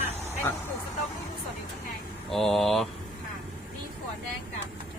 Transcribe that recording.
เป็นปลูกสตรอเบอรี่สดอยู่ข้างใน อ๋อ ค่ะมีถั่วแดงกับ